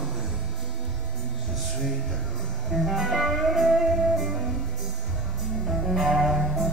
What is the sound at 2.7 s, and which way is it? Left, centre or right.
Music, centre.